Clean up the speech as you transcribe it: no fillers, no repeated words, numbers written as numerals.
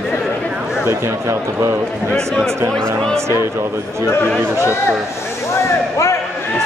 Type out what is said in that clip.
They can't count the vote, and they've been standing around on stage, all the GOP leadership for.